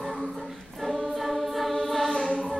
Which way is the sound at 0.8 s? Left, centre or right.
Centre.